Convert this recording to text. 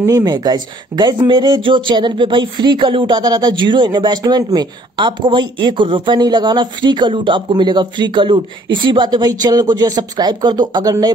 Name है guys. Guys मेरे जो चैनल पे भाई फ्री का लूट आता रहता है जीरो इन्वेस्टमेंट में, आपको भाई एक रुपए नहीं लगाना, फ्री का लूट आपको मिलेगा, फ्री का लूट। इसी बात पे भाई चैनल को जो है सब्सक्राइब कर दो अगर नए।